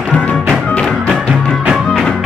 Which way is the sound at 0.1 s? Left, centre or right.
Centre.